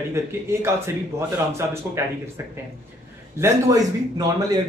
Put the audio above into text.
करके एक हाथ से भी बहुत आराम से आप इसको कैरी कर सकते हैं। लेंथ वाइज भी नॉर्मल एयर।